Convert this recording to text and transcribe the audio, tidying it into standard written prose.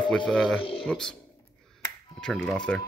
With, whoops, I turned it off there.